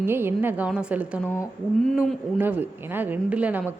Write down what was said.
என்ன கவனம் செலுத்தணும்? உண்ணும் உணவு. ஏன்னா ரெண்டில் நமக்கு.